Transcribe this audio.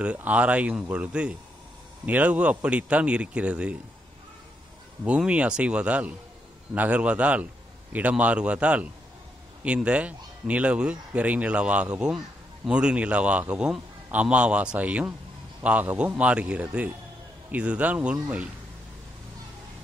ஆராயும் பொழுது நிலவு அப்படித்தான் இருக்கிறது. பூமி அசைவதால், நகர்வதால், இடமாறுவதால் இந்த நிலவு பிறை நிலவாகவும் முழு நிலவாகவும் அமாவாசையும் ஆகவும் மாறுகிறது. இதுதான் உண்மை.